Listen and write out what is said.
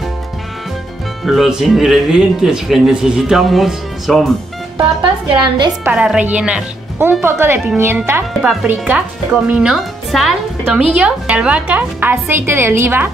Los ingredientes que necesitamos son papas grandes para rellenar, un poco de pimienta, paprika, comino, sal, tomillo, albahaca, aceite de oliva.